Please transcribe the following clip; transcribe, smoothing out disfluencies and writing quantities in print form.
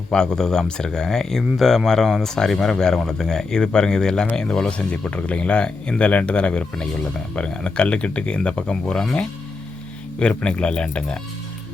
பார்க்குறது அமைச்சிருக்காங்க. இந்த மரம் வந்து சாரி மரம் வேறு உள்ளதுங்க. இது பாருங்கள், இது எல்லாமே இந்த உழவு செஞ்சு போட்டிருக்கு இல்லைங்களா, இந்த லேண்டு தான் விற்பனைக்கு உள்ளதுங்க. பாருங்கள், அந்த கல்லுக்கிட்டுக்கு இந்த பக்கம் பூராமே விற்பனைக்குள்ள லேண்டுங்க.